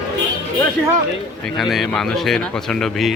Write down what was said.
এখানে মানুষের প্রচণ্ড ভিড়।